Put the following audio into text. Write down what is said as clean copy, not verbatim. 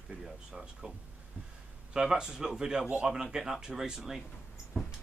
Videos, so that's cool. So that's just a little video of what I've been getting up to recently.